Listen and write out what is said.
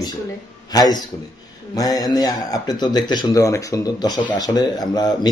স্কুলে। হাই স্কুলে। মানে আপনি তো দেখতে সুন্দর, অনেক সুন্দর। দর্শক, আসলে আমরা।